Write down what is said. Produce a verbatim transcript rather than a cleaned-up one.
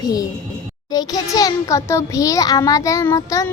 ভিড়। দেখেছেন কত ভিড়? আমাদের মতন।